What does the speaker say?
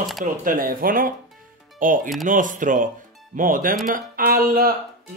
Nostro telefono o il nostro modem al